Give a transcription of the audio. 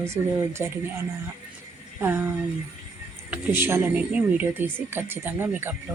రోజు జరిగిన దృశ్యాలన్నింటినీ వీడియో తీసి ఖచ్చితంగా మీకు అప్లోడ్.